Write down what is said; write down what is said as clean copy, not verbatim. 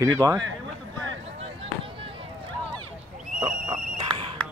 Can you block? Oh.